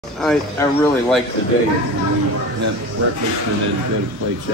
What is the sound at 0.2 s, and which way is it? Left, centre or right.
Speech, centre.